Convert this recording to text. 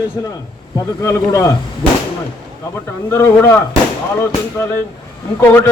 చేసిన పథకాలు కూడా గుర్తున్నాయి. కాబట్టి అందరూ కూడా ఆలోచించాలి. ఇంకొకటి.